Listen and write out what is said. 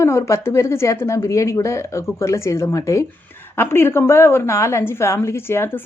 நான் ஒரு 10 பேருக்கு சேர்த்து நான் பிரியாணி கூட குக்கரில் செய்திட மாட்டேன். அப்படி இருக்கும்போது ஒரு 4-5 ஃபேமிலிக்கு சேர்த்து.